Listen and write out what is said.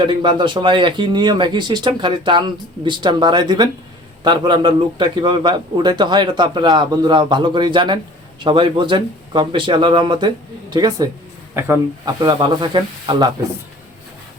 Ring বাঁধার সময় একই নিয়ম, একই সিস্টেম, খালি টান 20 টান বাড়াই দিবেন। তারপর আমরা লুকটা কীভাবে উঠাইতে হয় এটা তো আপনারা বন্ধুরা ভালো করেই জানেন, সবাই বোঝেন কম বেশি আল্লাহর রহমতে, ঠিক আছে। এখন আপনারা ভালো থাকেন, আল্লাহ হাফেজ।